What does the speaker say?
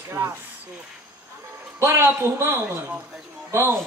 Bora lá por mão, mano? Bom.